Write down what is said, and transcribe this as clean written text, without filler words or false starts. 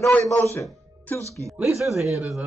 No emotion. Tuski. At least his head is up.